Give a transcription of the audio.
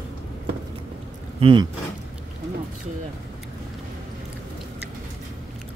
嗯，很好吃啊。